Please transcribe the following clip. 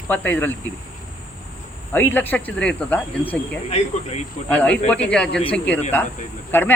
25ರಲ್ಲಿದ್ದೀವಿ. 5 ಲಕ್ಷ ಚಿಲ್ಲರೆ ಇರ್ತದ ಜನಸಂಖ್ಯೆ? 5 ಕೋಟಿ ಜನಸಂಖ್ಯೆ ಇರುತ್ತಾ? ಕಡಿಮೆ.